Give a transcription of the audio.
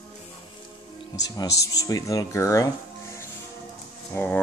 Let's see what a sweet little girl. Or